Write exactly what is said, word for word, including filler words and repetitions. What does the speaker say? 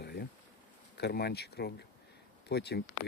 Карманчик роблю. Потім.